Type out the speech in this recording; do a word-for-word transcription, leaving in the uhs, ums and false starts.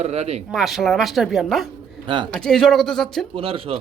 Running. মাশাআল্লাহ, master peer না? হ্যাঁ। আচ্ছা, এই জোড়া কত চাচ্ছেন? পনেরোশো।